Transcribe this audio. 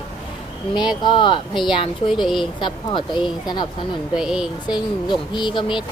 แม่ก็พยายามช่วยตัวเอง support ตัวเองสนับสนุนตัวเอง ซึ่งหลวงพี่ก็เมต